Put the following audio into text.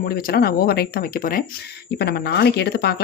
மூடி வச்சிடலாம். நான் ஓவர் நைட் தான் வைக்க போகிறேன். இப்போ நம்ம நாளைக்கு எடுத்து பார்க்கலாம்.